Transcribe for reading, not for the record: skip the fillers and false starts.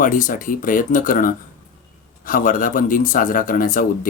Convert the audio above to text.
वाढीसाठी प्रयत्न करणं हा वर्धापन दिन साजरा करण्याचा उद्देश.